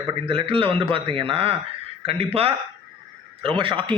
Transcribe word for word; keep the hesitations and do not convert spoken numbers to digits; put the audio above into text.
But இந்த லெட்டரில் வந்து பார்த்தீங்கன்னா கண்டிப்பாக ரொம்ப ஷாக்கிங்.